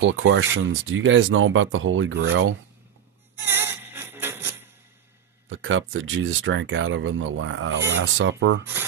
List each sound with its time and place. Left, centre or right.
0.0 s speech: right
3.3 s music: centre
5.5 s speech: right